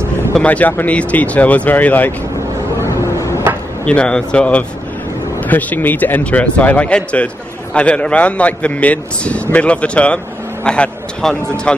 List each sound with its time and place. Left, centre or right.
0.5 s speech: left
2.8 s a sound: left
3.8 s a man's voice: centre